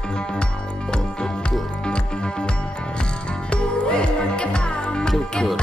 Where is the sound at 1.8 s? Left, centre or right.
Left.